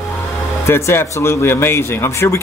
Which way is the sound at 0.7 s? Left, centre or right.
Left.